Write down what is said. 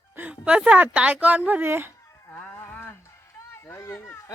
ประสาทตายก่อนพอดี เดี๋ยวยิง